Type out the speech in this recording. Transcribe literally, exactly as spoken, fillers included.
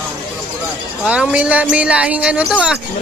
Parang may, la- may lahing ano to ah.